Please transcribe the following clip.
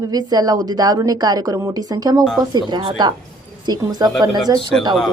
વિવિધ સેલના હોદ્દેદારો અને કાર્યકરો મોટી સંખ્યામાં ઉપસ્થિત રહ્યા હતા. શેખ મુઝફ્ફર નજર, છોટાઉદેપુર.